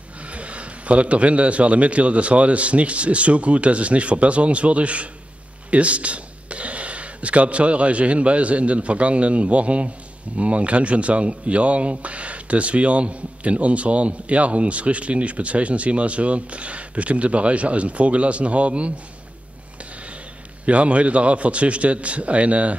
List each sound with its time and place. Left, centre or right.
0.3 s speech: right
20.6 s speech: right